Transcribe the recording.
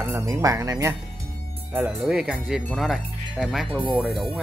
Là miễn bàn anh em nhé. Đây là lưới căng zin của nó đây. Đây mác logo đầy đủ.